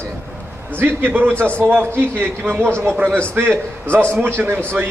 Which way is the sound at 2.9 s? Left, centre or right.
Right.